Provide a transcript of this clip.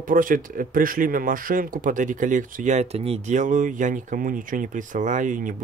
Просят, пришли мне машинку, подари коллекцию. Я это не делаю, я никому ничего не присылаю и не буду.